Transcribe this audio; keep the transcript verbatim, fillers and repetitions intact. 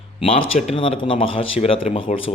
March എട്ടിന് നടക്കുന്ന മഹാശിവരാത്രി മഹോത്സവ.